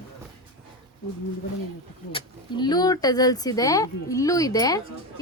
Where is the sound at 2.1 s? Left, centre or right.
Centre.